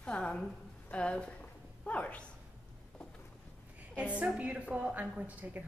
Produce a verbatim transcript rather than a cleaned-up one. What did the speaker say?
Um, of flowers. It's so beautiful. I'm going to take it home.